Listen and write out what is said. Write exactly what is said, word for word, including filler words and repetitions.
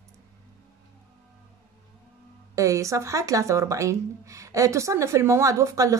أي صفحة ثلاثة وأربعين. تصنف المواد وفقا.